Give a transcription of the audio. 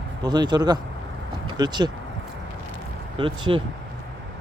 노선이 저리 가. 그렇지. 그렇지.